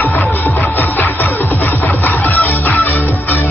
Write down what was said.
(no speech)